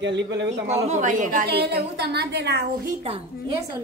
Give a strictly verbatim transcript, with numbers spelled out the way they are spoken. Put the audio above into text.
Que a Lipe le gusta más los ¿Cómo va a llegar? Es que a él le gusta más de la hojita. Eso.